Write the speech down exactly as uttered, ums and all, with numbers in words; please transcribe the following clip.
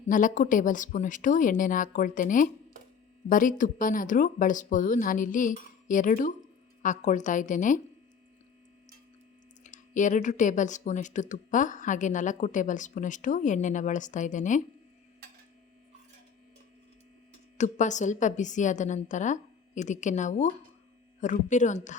ನಾಲ್ಕು ಟೇಬಲ್ ಸ್ಪೂನಷ್ಟು ಎಣ್ಣೆನ ಹಾಕ್ಕೊಳ್ತೇನೆ. ಬರೀ ತುಪ್ಪನಾದರೂ ಬಳಸ್ಬೋದು, ನಾನಿಲ್ಲಿ ಎರಡು ಹಾಕ್ಕೊಳ್ತಾ ಇದ್ದೇನೆ. ಎರಡು ಟೇಬಲ್ ಸ್ಪೂನಷ್ಟು ತುಪ್ಪ ಹಾಗೆ ನಾಲ್ಕು ಟೇಬಲ್ ಸ್ಪೂನಷ್ಟು ಎಣ್ಣೆನ ಬಳಸ್ತಾ ಇದ್ದೇನೆ. ತುಪ್ಪ ಸ್ವಲ್ಪ ಬಿಸಿಯಾದ ನಂತರ ಇದಕ್ಕೆ ನಾವು ರುಬ್ಬಿರುವಂತಹ.